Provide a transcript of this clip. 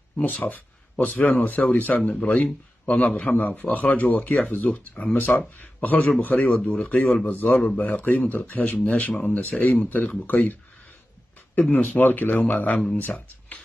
مصحف. وسفيان والثوري سعد بن إبراهيم وابن عبد الرحمن بن عوف. وأخرجه وكيع في الزهد عن مسعر. وأخرجه البخاري والدورقي والبزار والبيهقي من طريق هاشم بن هاشم والنسائي من طريق بكير ابن مسمار كلاهما عن عامر بن سعد.